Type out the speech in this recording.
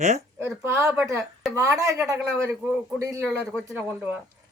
ഒരു പാവപ്പെട്ട വാടക കിടക്കണ ഒരു കുടിയിലുള്ള ഒരു കൊച്ചിനെ കൊണ്ടുപോവാ.